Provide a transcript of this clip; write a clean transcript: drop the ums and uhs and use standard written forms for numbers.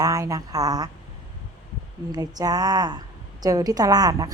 ได้นะคะ นี่เลยจ้า เจอที่ตลาดนะคะ